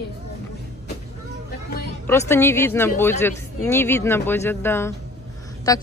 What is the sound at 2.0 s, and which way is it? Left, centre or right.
A woman's voice, centre.